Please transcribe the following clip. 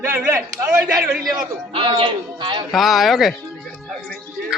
હા, આવ્યો કે.